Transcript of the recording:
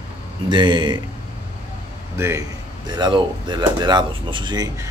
De helados. No sé si.